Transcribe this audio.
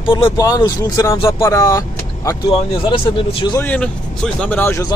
Podle plánu slunce nám zapadá aktuálně za 10 minut 6 hodin, což znamená, že za